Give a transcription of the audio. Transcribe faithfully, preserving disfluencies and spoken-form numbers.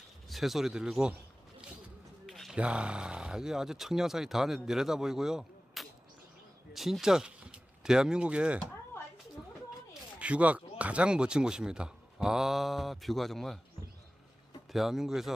새소리 들리고, 야, 이게 아주 청량산이 다 내려다 보이고요. 진짜 대한민국의 view가 가장 멋진 곳입니다. 아, view가 정말 대한민국에서.